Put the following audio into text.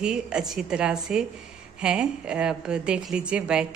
ही अच्छी तरह से हैं। अब देख लीजिए बैक।